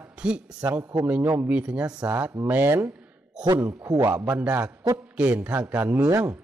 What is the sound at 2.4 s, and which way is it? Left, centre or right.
Speech, right.